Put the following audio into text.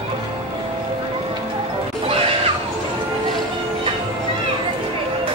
(no speech)